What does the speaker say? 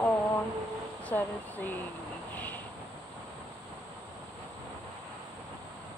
On San Jose.